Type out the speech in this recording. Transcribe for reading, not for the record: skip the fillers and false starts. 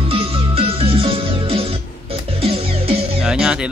Đấy nha, thì.